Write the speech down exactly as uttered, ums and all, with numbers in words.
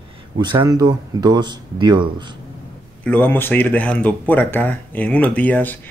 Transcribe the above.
usando dos diodos. Lo vamos a ir dejando por acá. En unos días.